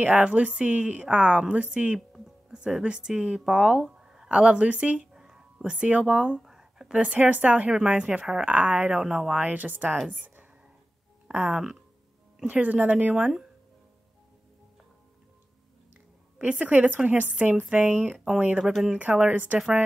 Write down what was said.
Of Lucy, what's it, Lucy Ball? I Love Lucy. Lucille Ball. This hairstyle here reminds me of her. I don't know why, it just does. Here's another new one. Basically, this one here is the same thing, only the ribbon color is different.